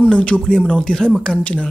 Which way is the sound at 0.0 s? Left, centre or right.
Centre.